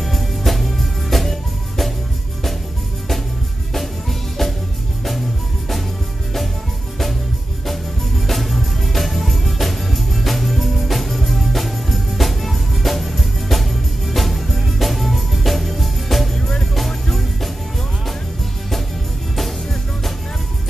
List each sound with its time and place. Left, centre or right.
0.0 s music: centre
3.7 s music: centre
8.3 s music: centre
19.3 s music: centre